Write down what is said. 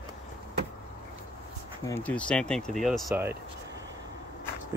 And do the same thing to the other side.